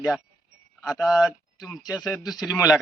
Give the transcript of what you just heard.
द्या. आता तुमच्या दुसरी मुलाखत.